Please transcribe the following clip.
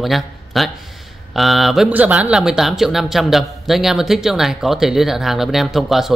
Nhá. Đấy. Với mức giá bán là 18 triệu 500 đồng. Đây anh em thích chiếc này có thể liên hệ hàng là bên em thông qua số.